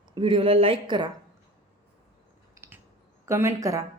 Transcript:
व्हिडिओला लाईक करा, कमेंट करा.